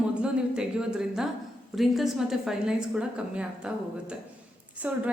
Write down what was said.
ಮೊದಲು ನೀವು ತೆಗೆಯೋದ್ರಿಂದ ರಿಂಕಲ್ಸ್ ಮತ್ತು ಫೈನ್ ಲೈನ್ಸ್ ಕೂಡ ಕಮ್ಮಿ ಆಗ್ತಾ ಹೋಗುತ್ತೆ. So dry.